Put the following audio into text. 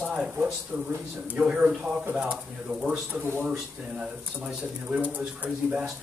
What's the reason? You'll hear them talk about, the worst of the worst, and somebody said, we don't want those crazy bastards.